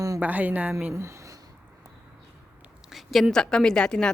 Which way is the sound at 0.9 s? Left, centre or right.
Right.